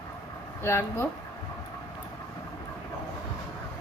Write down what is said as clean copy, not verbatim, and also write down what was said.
রাখবো।